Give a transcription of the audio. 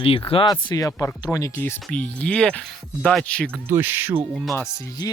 Навігація, парктроніки ESP є, датчик дощу у нас є.